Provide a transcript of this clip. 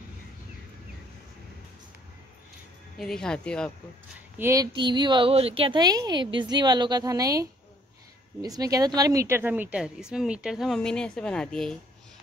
ये दिखाती हूँ आपको। ये टीवी वो क्या था, ये बिजली वालों का था ना ये। इसमें क्या था तुम्हारा मीटर था, मीटर, इसमें मीटर था, मम्मी ने ऐसे बना दिया ये।